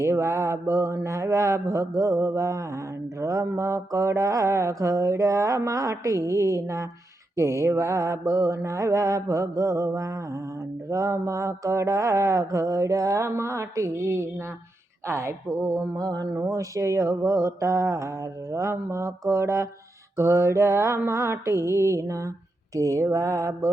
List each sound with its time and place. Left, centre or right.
0.0 s mantra: right
15.0 s speech: right
16.0 s a sound: right
16.4 s mantra: right